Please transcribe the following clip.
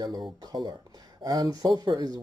Yellow color. And sulfur is